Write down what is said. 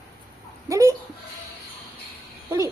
Dali. Dali.